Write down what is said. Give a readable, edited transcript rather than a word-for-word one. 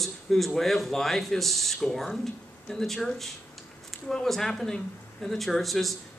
Whose way of life is scorned in the church? What was happening in the church is